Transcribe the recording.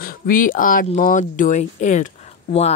We are not doing it. Why?